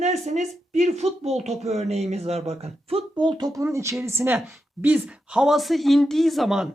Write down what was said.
Derseniz bir futbol topu örneğimiz var bakın. Futbol topunun içerisine biz havası indiği zaman